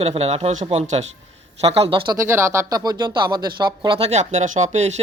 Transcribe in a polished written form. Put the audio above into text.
করে ফেলেন। 1850। সকাল 10টা থেকে রাত 8টা পর্যন্ত আমাদের শপ খোলা থাকে, আপনারা শপে এসে।